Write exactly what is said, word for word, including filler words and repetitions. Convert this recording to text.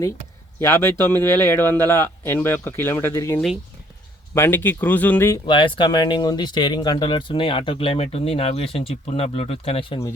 యాభై తొమ్మిది వేల ఏడు వందల ఎనభై ఒక్క కిలోమీటర్ తిరిగింది. బండికి క్రూజ్ ఉంది, వాయిస్ కమాండింగ్ ఉంది, స్టీరింగ్ కంట్రోలర్స్ ఉన్నాయి, ఆటో క్లైమేట్ ఉంది, నావిగేషన్ చిప్ ఉన్న, బ్లూటూత్ కనెక్షన్.